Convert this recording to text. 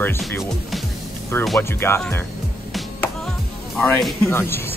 Through what you got in there. All right. Oh, Jesus.